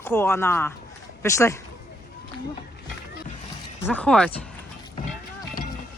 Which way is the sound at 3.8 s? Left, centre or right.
Centre.